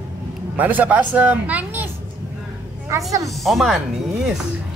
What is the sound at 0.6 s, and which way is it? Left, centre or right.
Speech, right.